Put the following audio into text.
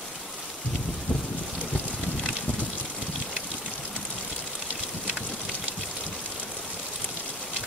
(no speech)